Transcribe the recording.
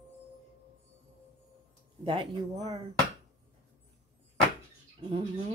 That you are.